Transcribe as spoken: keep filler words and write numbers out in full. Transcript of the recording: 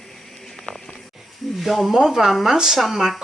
Domowa masa.